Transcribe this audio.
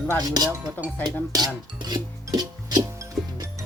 หวานอยู่แล้ว บ่ต้องใส่น้ำตาล